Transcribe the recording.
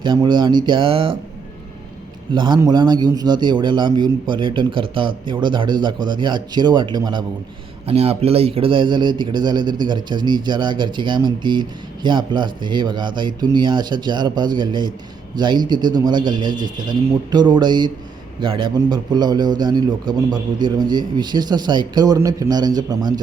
त्यामुळं आणि त्या लहान मुलांना घेऊनसुद्धा ते एवढ्या लांब येऊन पर्यटन करतात, एवढं धाडस दाखवतात, हे आश्चर्य वाटलं मला बघून. आणि आपल्याला इकडं जायचं झालं, तिकडे झालं तर ते घरच्यासनी विचारा, घरचे काय म्हणतील, हे आपलं असतं. हे बघा, आता इथून या अशा 4-5 गल्ल्या आहेत, जाईल तिथे तुम्हाला गल्ल्याच दिसतात. आणि मोठं रोड आहेत, गाड्या पण भरपूर लावल्या होत्या आणि लोकं पण भरपूर, म्हणजे विशेषतः सायकलवरनं फिरणाऱ्यांचं प्रमाण.